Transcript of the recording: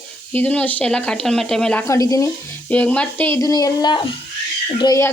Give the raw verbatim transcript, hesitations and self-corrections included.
ಇದನ್ನು ಅಷ್ಟೇ, ಎಲ್ಲ ಕಾಟನ್ ಬಟ್ಟೆ ಮೇಲೆ ಹಾಕೊಂಡಿದ್ದೀನಿ. ಇವಾಗ ಮತ್ತೆ ಇದನ್ನು ಎಲ್ಲ ಡ್ರೈ.